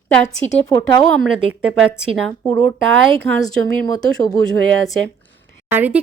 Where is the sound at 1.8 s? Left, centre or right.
Centre.